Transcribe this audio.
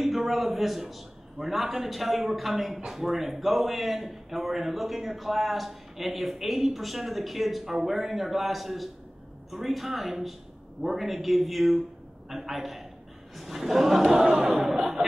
Guerrilla visits. We're not going to tell you we're coming. We're going to go in and we're going to look in your class. And if 80% of the kids are wearing their glasses 3 times, we're going to give you an iPad.